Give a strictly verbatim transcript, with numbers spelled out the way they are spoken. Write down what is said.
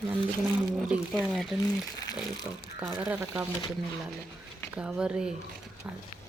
ഞാനിതിങ്ങനെ മൂടി ഇപ്പോൾ വരുന്നില്ല, ഇപ്പോൾ കവറിറക്കാൻ പറ്റുന്നില്ലല്ലോ. കവറേ.